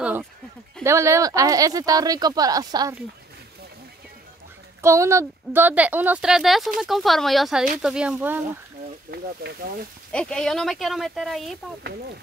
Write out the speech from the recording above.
Démosle, démosle. Ah, ese está rico para asarlo. Con unos tres de esos me conformo yo, asadito, bien bueno. Venga, para acá, ¿vale? Es que yo no me quiero meter ahí, papi.